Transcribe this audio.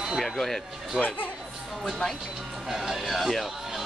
Yeah, go ahead. Go ahead. With Mike? Yeah. Yeah.